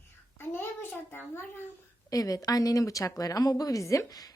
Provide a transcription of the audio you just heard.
Anneye bıçaktan var ama. Evet, annenin bıçakları ama bu bizim.